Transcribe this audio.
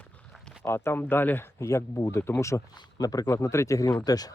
А там далі як буде. Тому що, наприклад, на третій грін теж.